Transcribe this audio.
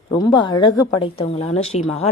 ரொம்ப அழகு படைத்தவங்களான ஸ்ரீ மகா.